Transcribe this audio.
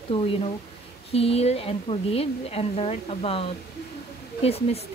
To heal and forgive and learn about his mistakes.